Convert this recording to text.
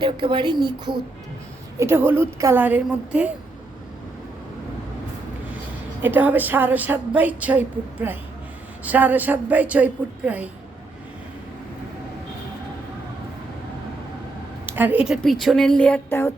একেবারে নিখুঁত। এটা হলুদ কালারের মধ্যে, এটা হবে 7.5 বাই 6 ফুট প্রায়, 7.5 বাই 6 ফুট প্রায়। আর এটার পিছনের লেয়ারটা।